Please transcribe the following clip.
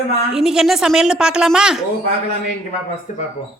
இன்னைக்கு என்ன சமையல்னு பார்க்கலாமா? ஓ, பார்க்கலாமே. இங்க வா, ஃபர்ஸ்ட் பார்ப்போம்.